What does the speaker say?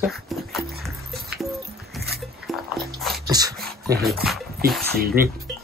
よいしょ。1、2。